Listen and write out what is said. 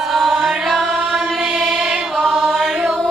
চৰণে কৰোঁ।